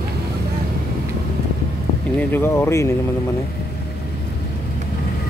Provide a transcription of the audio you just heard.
Ini juga ori nih teman-teman ya.